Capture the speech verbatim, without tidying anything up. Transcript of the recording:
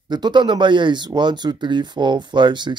The total number here is one, two, three, four, five, six,